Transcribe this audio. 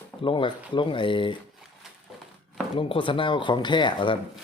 ลงโฆษณาว่าของแท้ว่าซั่น